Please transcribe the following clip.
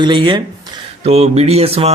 લઈએ તો બીડીએસમાં.